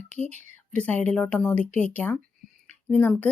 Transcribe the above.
ഒരു സൈഡിലോട്ടൊന്ന് ഒതുക്കി വയ്ക്കാം. ഇനി നമുക്ക്